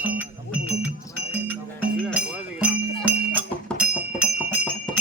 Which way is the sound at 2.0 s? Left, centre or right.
Centre.